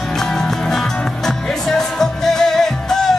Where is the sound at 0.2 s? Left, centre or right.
Centre.